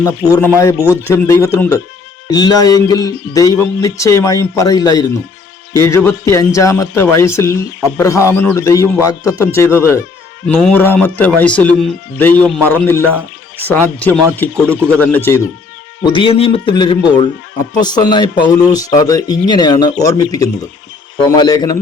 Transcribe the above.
പൂർണ്ണമായ ബോധ്യം ദൈവത്തിനുണ്ട്. ഇല്ല എങ്കിൽ ദൈവം നിശ്ചയമായും പറയില്ലായിരുന്നു. 75-ാമത്തെ വയസ്സിൽ അബ്രഹാമിനോട് ദൈവം വാഗ്ദത്തം ചെയ്തത് 100-ാമത്തെ വയസ്സിലും ദൈവം മറന്നില്ല, സാധ്യമാക്കി കൊടുക്കുക തന്നെ ചെയ്തു. പുതിയ നിയമത്തിൽ വരുമ്പോൾ അപ്പോസ്തലനായ പൗലോസ് അത് ഇങ്ങനെയാണ് ഓർമ്മിപ്പിക്കുന്നത്. റോമാലേഖനം.